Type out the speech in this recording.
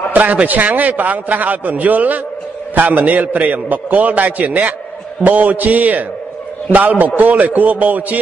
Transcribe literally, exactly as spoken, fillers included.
ត្រាស់ប្រឆាំងទេ ព្រះអង្គត្រាស់ឲ្យពន្យល់ថា មនាលព្រាហ្មណ៍ បុគ្គលដែលជាអ្នកបូជាដល់បុគ្គលដែលគួរបូជា។